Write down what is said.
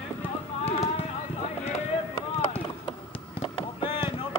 Open.